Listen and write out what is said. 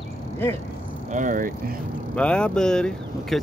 Yeah. All right. Bye, buddy. We'll catch